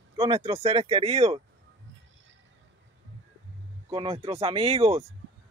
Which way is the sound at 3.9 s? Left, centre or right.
Centre.